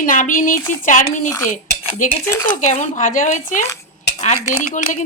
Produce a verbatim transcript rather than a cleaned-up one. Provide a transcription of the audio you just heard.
নাবিয়ে নিয়েছি চার মিনিটে। দেখেছেন তো কেমন ভাজা হয়েছে? আর দেরি করলে কিন্তু।